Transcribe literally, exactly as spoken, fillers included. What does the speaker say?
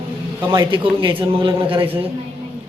का माहिती करून घ्यायचं आणि मग लग्न करायचं? नाही.